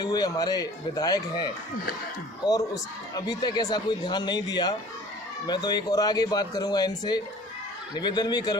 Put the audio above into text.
हुए हमारे विधायक हैं और उस अभी तक ऐसा कोई ध्यान नहीं दिया। मैं तो एक और आगे बात करूंगा, इनसे निवेदन भी करूंगा।